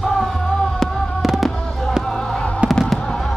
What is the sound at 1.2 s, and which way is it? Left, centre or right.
Fireworks, centre.